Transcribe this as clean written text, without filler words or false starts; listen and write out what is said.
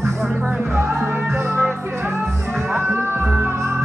Or further.